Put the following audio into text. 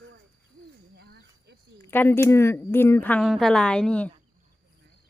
กันดินพังทลายนี่